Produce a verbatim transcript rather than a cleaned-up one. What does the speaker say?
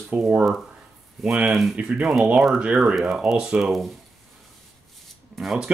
For when, if you're doing a large area, also, now it's